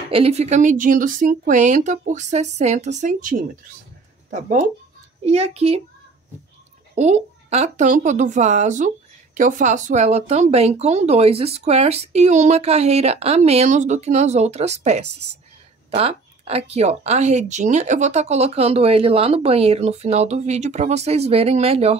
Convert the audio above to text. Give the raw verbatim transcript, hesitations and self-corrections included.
Ele fica medindo cinquenta por sessenta centímetros, tá bom? E aqui o, a tampa do vaso, que eu faço ela também com dois squares e uma carreira a menos do que nas outras peças, tá? Aqui, ó, a redinha, eu vou tá colocando ele lá no banheiro no final do vídeo pra vocês verem melhor.